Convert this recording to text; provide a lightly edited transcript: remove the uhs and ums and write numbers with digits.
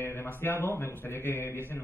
Demasiado, me gustaría que viesen.